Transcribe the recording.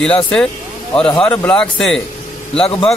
जिला से और हर ब्लॉक से लगभग।